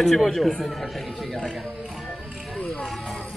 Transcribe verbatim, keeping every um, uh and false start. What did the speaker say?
Köszönjük a segítségeteket!